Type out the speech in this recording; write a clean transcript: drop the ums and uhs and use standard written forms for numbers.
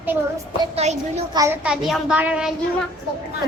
Tengok Mr. Toy dulu kalau tak ada yang barang Alina.